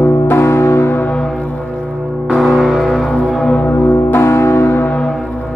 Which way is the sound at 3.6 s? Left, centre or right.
Left.